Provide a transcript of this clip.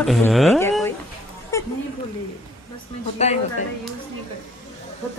क्या कोई? नहीं भूली, बस मैं होता है, होता है। यूज नहीं करती।